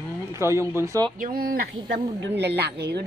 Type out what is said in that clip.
Ikaw yung bunso? Yung nakita mo dun lalaki yun.